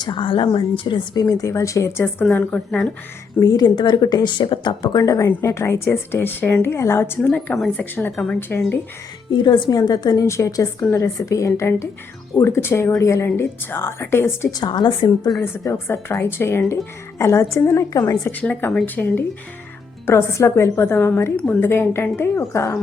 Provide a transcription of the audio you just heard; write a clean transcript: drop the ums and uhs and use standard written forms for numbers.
చాలా మంచి రెసిపీ మీతో ఇవాళ షేర్ చేసుకుందాం అనుకుంటున్నాను. మీరు ఇంతవరకు టేస్ట్ చేయకపోతే తప్పకుండా వెంటనే ట్రై చేసి టేస్ట్ చేయండి. ఎలా వచ్చిందో నాకు కమెంట్ సెక్షన్లో కమెంట్ చేయండి. ఈరోజు మీ అందరితో నేను షేర్ చేసుకున్న రెసిపీ ఏంటంటే ఉడుకు చేగొడియాలండి. చాలా టేస్టీ, చాలా సింపుల్ రెసిపీ. ఒకసారి ట్రై చేయండి. ఎలా వచ్చిందో నాకు కమెంట్ సెక్షన్లో కమెంట్ చేయండి. ప్రాసెస్లోకి వెళ్ళిపోదామా మరి. ముందుగా ఏంటంటే ఒక